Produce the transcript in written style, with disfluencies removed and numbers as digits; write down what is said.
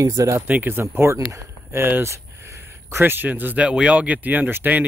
Things that I think is important as Christians is that we all get the understanding.